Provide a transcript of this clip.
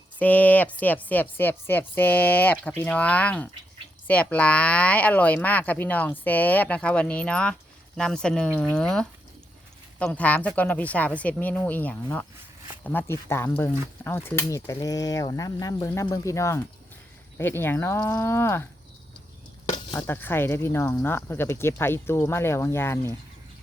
แซ่บแซ่บแซ่บแซ่บแซ่บแซ่บค่ะพี่น้อง แซ่บหลายอร่อยมากค่ะพี่น้องแซ่บนะคะ วันนี้เนาะนำเสนอ ต้องถามสักก่อนว่าพี่ชาไปเสร็จเมนูอีหยังเนาะ ก็มาติดตามเบิงเอาถือมีดไปแล้วน้ำเบิงน้ำเบิงพี่น้อง ไปเฮ็ดอีหยังเนาะ เอาตะไคร่ได้พี่น้องเนาะเพิ่นก็ไปเก็บผักอีตูมาแล้ววางยานนี่